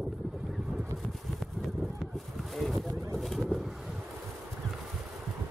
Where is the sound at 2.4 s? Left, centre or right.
Centre.